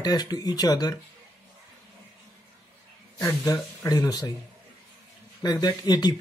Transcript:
Attached to each other at the adenosine. Like that ATP.